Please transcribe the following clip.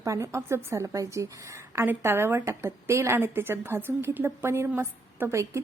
पाणी ऑब्झर्व झालं पाहिजे. आणि तव्यावर टाकलं तेल आणि त्याच्यात भाजून घेतलं पनीर मस्तपैकी.